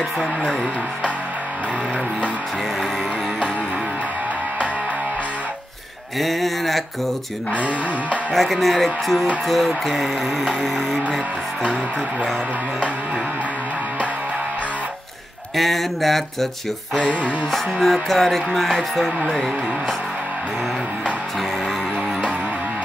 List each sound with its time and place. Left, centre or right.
6.1 s a sound: centre
7.5 s speech: right
8.3 s music: centre
15.5 s music: centre
17.5 s music: centre
19.3 s speech: centre